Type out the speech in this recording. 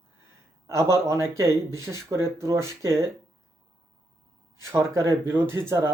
আবার অনেকেই, বিশেষ করে তুরস্কে সরকারের বিরোধী যারা,